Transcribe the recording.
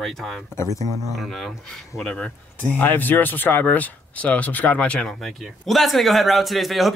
Right time. Everything went wrong? I don't know. Whatever. Damn. I have 0 subscribers, so subscribe to my channel. Thank you. Well, that's going to go ahead and wrap up today's video. I hope